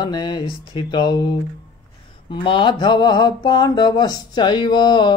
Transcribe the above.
स्थितौ। माधवः पाण्डवश्चैव।